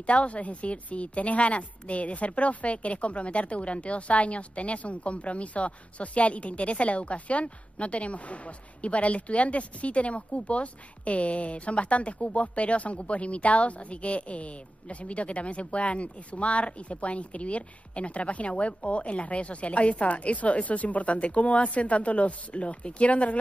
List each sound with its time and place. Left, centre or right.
0.0 s speech: left